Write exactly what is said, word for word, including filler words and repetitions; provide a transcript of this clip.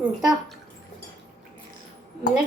Ito.